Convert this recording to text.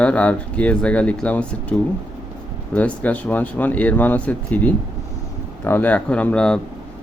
আর কে এর জায়গায় লিখলাম হচ্ছে two, whole square সমান সমান এর মান হচ্ছে থ্রি। তাহলে এখন আমরা